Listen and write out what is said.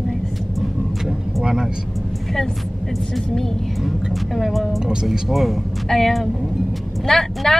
Nice. Okay. Why nice? Because it's just me and my mom. Oh, so you spoiled? I am. Not.